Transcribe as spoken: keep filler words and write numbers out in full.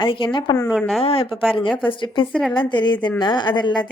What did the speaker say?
அதுக்கு என்ன பண்ணணும்னா, இப்போ பாருங்கள், ஃபஸ்ட்டு பிசுறெல்லாம் தெரியுதுன்னா அது எல்லாத்தையும்.